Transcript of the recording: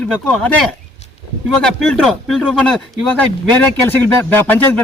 ಬೇಕು. ಅದೇ ಇವಾಗ ಫಿಲ್ಟ್ರು ಬಂದ ಇವಾಗ ಬೇರೆ ಕೆಲಸಗಳು ಪಂಚಾಯತ್.